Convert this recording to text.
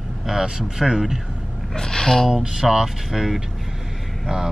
Some food, cold, soft food.